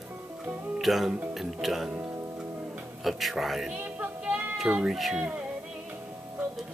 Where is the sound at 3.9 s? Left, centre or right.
Right.